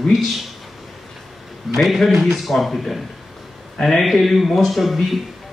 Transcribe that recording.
Which method he is competent. And I tell you, most of the